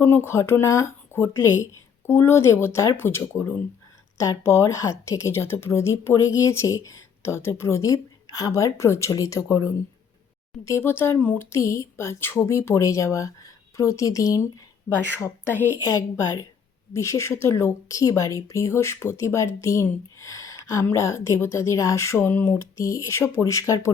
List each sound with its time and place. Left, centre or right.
0.0 s a woman's voice: left
10.7 s a woman's voice: left
14.9 s a woman's voice: left
15.8 s a woman's voice: left
22.5 s a woman's voice: left